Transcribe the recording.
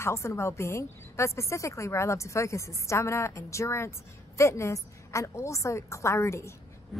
Health and well-being, but specifically where I love to focus is stamina, endurance, fitness, and also clarity.